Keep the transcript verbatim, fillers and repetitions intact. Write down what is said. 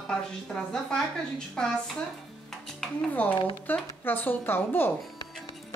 A parte de trás da faca a gente passa em volta pra soltar o bolo.